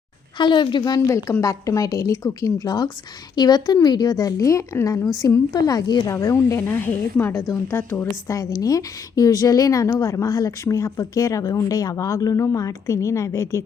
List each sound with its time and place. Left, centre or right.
0.3 s a woman's voice: left
1.0 s a woman's voice: left
2.6 s a woman's voice: left
5.5 s a woman's voice: left
6.1 s a woman's voice: left
6.6 s a woman's voice: left
8.3 s a woman's voice: left